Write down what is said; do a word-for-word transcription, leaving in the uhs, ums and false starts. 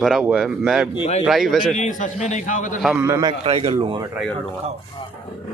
भरा हुआ है। मैं ट्राई वैसे नहीं, सच में नहीं खाओगे तो? हाँ, मैं मैं ट्राई कर लूँगा, मैं ट्राई कर लूँगा।